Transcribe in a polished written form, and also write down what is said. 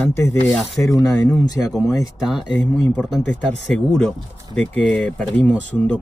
Antes de hacer una denuncia como esta, es muy importante estar seguro de que perdimos un documento.